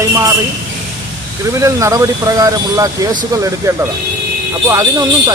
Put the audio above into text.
കൈമാറി ക്രിമിനൽ നടപടി പ്രകാരമുള്ള കേസുകൾ എടുക്കേണ്ടതാണ്. അപ്പോൾ അതിനൊന്നും